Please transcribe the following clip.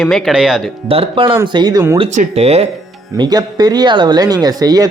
கிடையாது. தர்ப்பணம் செய்து முடிச்சிட்டு மிகப்பெரிய அளவில் நீங்கள் செய்ய